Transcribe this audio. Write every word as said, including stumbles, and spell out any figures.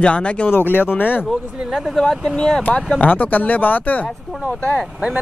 जाना क्यों रोक लिया तूने? रोक इसलिए ना, तेरे से बात करनी है, बात कम। हाँ तो कर ले बात। ऐसे थोड़ा होता है भाई।